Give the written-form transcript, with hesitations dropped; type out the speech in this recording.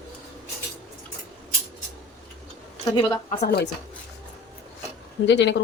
तर हे बघा, असं हलवायचं, म्हणजे जेणेकरून.